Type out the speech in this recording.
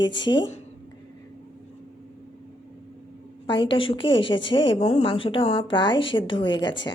দিয়েছি। পানিটা শুকিয়ে এসেছে এবং মাংসটা আমার প্রায় সেদ্ধ হয়ে গেছে।